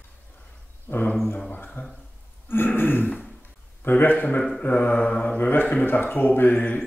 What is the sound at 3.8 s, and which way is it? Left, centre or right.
Speech, left.